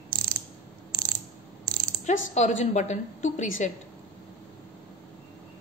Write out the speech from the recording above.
Press Origin button to preset.